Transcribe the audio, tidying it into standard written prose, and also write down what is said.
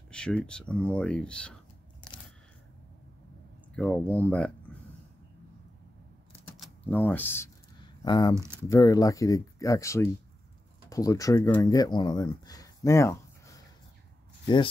shoots and leaves. Got a wombat. Nice. Very lucky to actually pull the trigger and get one of them. Now, yes,